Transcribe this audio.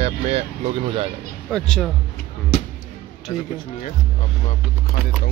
App में login हो जाएगा। अच्छा ठीक है, कुछ नहीं है, आपको मैं आपको दिखा देता हूँ।